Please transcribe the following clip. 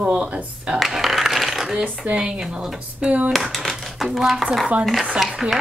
This thing and a little spoon. There's lots of fun stuff here.